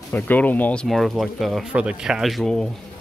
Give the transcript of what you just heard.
But Goto Mall's more of like for the casual.